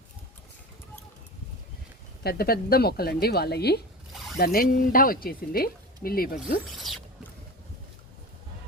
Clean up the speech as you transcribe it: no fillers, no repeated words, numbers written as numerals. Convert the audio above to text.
పెద్ద పెద్ద మొక్కలండి వాళ్ళవి. దాని నిండా వచ్చేసింది మిల్లీ బగ్గు.